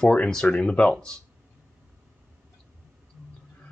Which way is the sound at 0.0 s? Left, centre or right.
Centre.